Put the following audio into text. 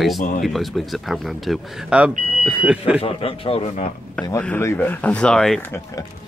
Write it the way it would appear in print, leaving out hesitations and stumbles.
He buys wigs at Poundland too. Shut up, don't tell them that. They might believe it. I'm sorry.